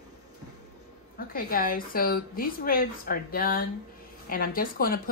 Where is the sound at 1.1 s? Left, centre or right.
Left.